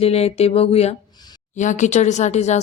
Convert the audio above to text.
आहे ते बघूया. या खिचडीसाठी जास्त.